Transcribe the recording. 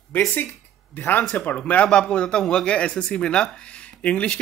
Basic ध्यान से पढ़ो। मैं अब आपको बताता हूँ हुआ क्या एसएससी में ना, इंग्लिश के।